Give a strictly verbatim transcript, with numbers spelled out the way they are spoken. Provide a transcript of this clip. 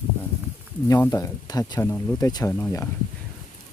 Nhon tờ tha chờ nó lú tê chờ nó vậy.